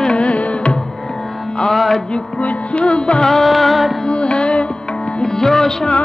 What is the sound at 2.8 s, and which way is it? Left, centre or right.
Music, left.